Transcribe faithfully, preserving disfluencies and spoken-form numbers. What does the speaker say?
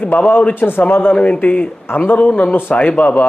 బాబావారు ఇచ్చిన సమాధానం ఏంటి? అందరూ నన్ను సాయిబాబా.